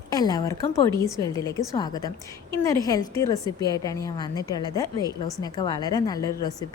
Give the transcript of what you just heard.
എല്ലാവർക്കും പൊടീസ് വേൾഡിലേക്ക് സ്വാഗതം. ഇന്നൊരു ഹെൽത്തി റെസിപ്പി ആയിട്ടാണ് ഞാൻ വന്നിട്ടുള്ളത്. വെയിറ്റ് ലോസിനൊക്കെ വളരെ നല്ലൊരു റെസിപ്പി.